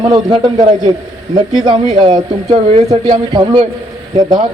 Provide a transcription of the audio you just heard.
आम्हाला उद्घाटन करायचे आहेत. नक्कीच आम्ही तुमच्या वेळेसाठी आम्ही थांबलोय. या 10.